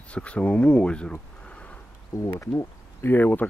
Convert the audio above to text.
К самому озеру. Вот, ну, я его так.